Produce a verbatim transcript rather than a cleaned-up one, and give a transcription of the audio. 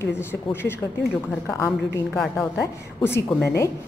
की वजह से कोशिश करती हूँ जो घर का आम रूटीन का आटा होता है उसी को मैंने।